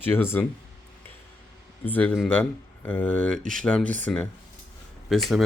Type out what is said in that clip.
Cihazın üzerinden işlemcisini, besleme.